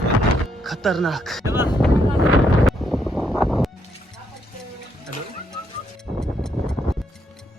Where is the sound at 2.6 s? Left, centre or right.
Centre.